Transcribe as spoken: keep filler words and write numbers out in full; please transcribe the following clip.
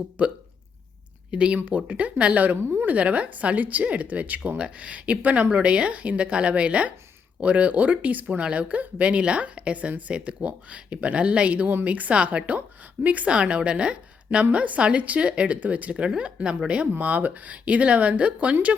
உப்பு இதையும் போட்டுட்டு நல்லா ஒரு மூணு தடவை சலிச்சு எடுத்து வச்சுக்கோங்க. இப்போ நம்மளுடைய இந்த கலவையில் ஒரு ஒரு டீஸ்பூன் அளவுக்கு வெனிலா எசன்ஸ் சேர்த்துக்குவோம். இப்போ நல்லா இதுவும் மிக்ஸ் ஆகட்டும். மிக்ஸ் ஆன உடனே நம்ம சலிச்சு எடுத்து வச்சுருக்கிற நம்மளுடைய மாவு இதில் வந்து கொஞ்சம்.